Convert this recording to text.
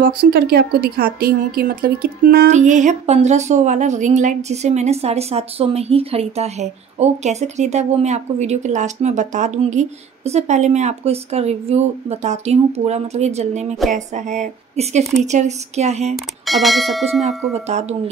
Unboxing करके आपको दिखाती हूँ कि मतलब कितना। तो ये है 1500 वाला रिंग लाइट जिसे मैंने 750 में ही ख़रीदा है। और कैसे ख़रीदा वो मैं आपको वीडियो के लास्ट में बता दूंगी। उससे पहले मैं आपको इसका रिव्यू बताती हूँ पूरा, मतलब ये जलने में कैसा है, इसके फीचर्स क्या है और बाकी सब कुछ मैं आपको बता दूंगी।